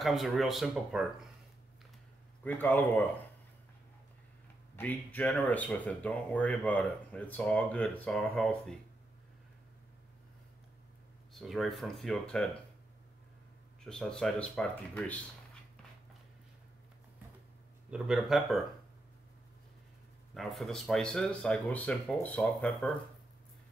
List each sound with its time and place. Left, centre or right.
0.0 s speech: centre
2.4 s speech: centre
4.7 s speech: centre
11.3 s speech: centre
13.8 s speech: centre
17.9 s speech: centre
20.3 s speech: centre